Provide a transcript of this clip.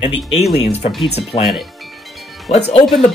And the aliens from Pizza Planet. Let's open the